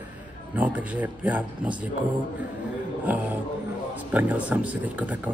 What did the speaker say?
No, takže já moc děkuju. Splnil jsem si teďko takový.